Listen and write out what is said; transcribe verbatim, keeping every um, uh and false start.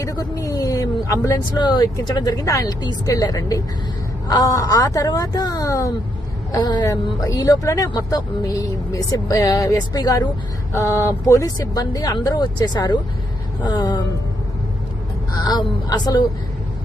ఐదుగురిని అంబులెన్స్ లో ఎక్కించడం జరిగింది. ఆయన తీసుకెళ్లారండి. ఆ ఆ తర్వాత ఆ, ఈ లోపలనే మొత్తం మీ ఎస్పీ గారు, ఆ, పోలీస్ సిబ్బంది అందరూ వచ్చేసారు. ఆ, ఆ, అసలు.